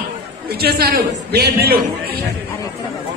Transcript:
ఇచ్చేసారు విఐపీలు.